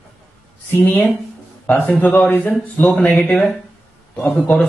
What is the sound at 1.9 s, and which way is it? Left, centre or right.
Speech, left.